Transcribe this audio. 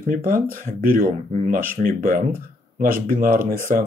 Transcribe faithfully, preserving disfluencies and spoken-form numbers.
Mi Band. Берем наш Mi Band, наш бинарный сенсор.